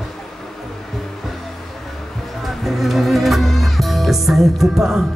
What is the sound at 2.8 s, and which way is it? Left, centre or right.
Music, centre.